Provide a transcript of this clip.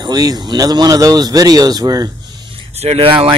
Another one of those videos where started out like.